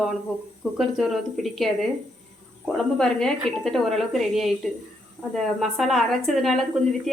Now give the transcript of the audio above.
அவனுக்கு குக்கர் சோறு வந்து பிடிக்காது. குழம்பு பாருங்கள், கிட்டத்தட்ட ஓரளவுக்கு ரெடி ஆகிட்டு. அந்த மசாலா அரைச்சதுனால அது கொஞ்சம்.